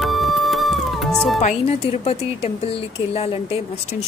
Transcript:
so పైన తిరుపతి టెంపుల్కి వెళ్ళాలంటే మస్ట్ అండ్